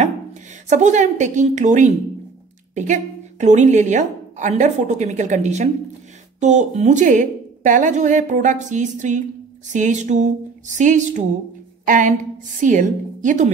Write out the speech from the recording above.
Suppose I am taking chlorine, ठीक है, chlorine ले लिया under photochemical condition, तो मुझे पहला जो है product CH3, CH2, CH2 and Cl ये तो।